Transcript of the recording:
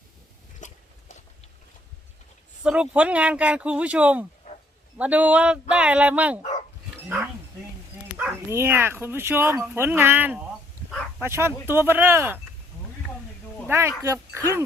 สรุปผลงานการคุณผู้ชม มาดูว่าได้อะไรมั่ง เนี่ยคุณผู้ชมผลงาน ปลาช่อนตัวเบ้อเร่อ ได้เกือบครึ่ง